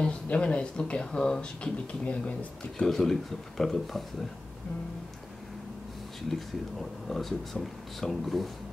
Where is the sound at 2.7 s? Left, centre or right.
Centre.